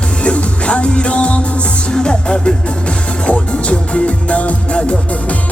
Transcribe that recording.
누가 이런 사람을 본 적이 있나요?